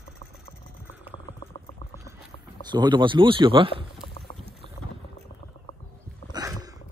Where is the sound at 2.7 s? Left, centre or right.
Centre.